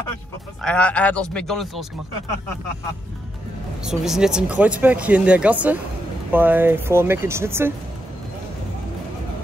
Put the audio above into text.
Er hat aus McDonald's rausgemacht. So, wir sind jetzt in Kreuzberg, hier in der Gasse, vor Mac and Schnitzel.